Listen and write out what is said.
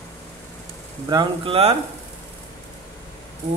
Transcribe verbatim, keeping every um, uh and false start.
Brown colour.